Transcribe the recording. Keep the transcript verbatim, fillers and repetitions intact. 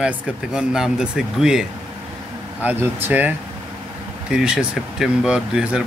আজকে থেকে ওর নাম দিয়েছে গুয়ে। আজ হচ্ছে তিরিশে সেপ্টেম্বর দুই হাজার।